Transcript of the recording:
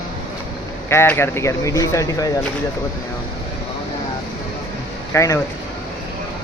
काय यार कार्तिक यार, मी डिसर्टिफाय झालो तुझ्यासोबत नाही. काय नाही होत.